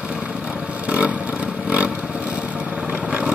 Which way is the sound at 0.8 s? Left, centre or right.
Right.